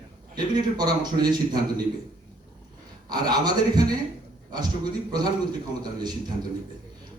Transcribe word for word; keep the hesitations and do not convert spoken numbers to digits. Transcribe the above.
ক্যাবিনেটের পরামর্শ অনুযায়ী সিদ্ধান্ত নেবে। আর আমাদের এখানে রাষ্ট্রপতি প্রধানমন্ত্রী ক্ষমতা অনুযায়ী সিদ্ধান্ত নেবে।